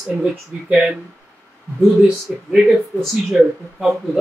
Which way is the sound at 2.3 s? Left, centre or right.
Centre.